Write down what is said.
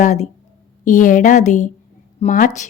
ఈ ఏడాది మార్చి.